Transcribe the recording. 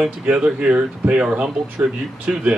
Together here to pay our humble tribute to them.